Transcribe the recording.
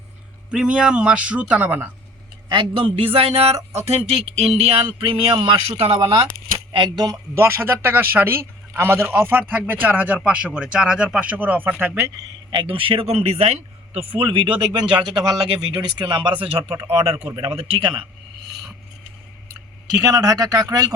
Premium Mashru তানাবানা, একদম designer authentic Indian premium Mashru তানাবানা, একদম 10,000 টাকার শাড়ি। আমাদের অফার থাকবে 4500 করে, 4500 করে অফার থাকবে, একদম সেরকম ডিজাইন। তো ফুল ভিডিও দেখবেন, যার যেটা ভালো লাগে ভিডিওর স্ক্রিনে নাম্বার আছে, ঝটপট অর্ডার করবেন। আমাদের ঠিকানা ঢাকা কাকরাইল।